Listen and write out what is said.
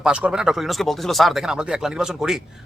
পাশ করবে না। ডক্টর ইউনূসকে বলতেছিল, স্যার দেখেন আমরা যদি একলা নির্বাচন করি